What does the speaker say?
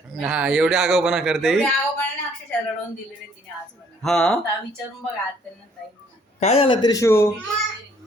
हा, एवढी आगाऊपणा करते. एवढ्या आगाऊपणाने अक्षरशः रडवून दिले नाही तिने आज मला. हा. आता विचारून बघा आत्यांना, ताईंना. काय झालं त्रिशू?